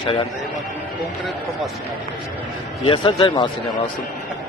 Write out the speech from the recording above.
Քոչարյան։ Հիմա կոնկրետ քո մասին եմ խոսում։ Ես էլ ձեր մասին եմ ասում։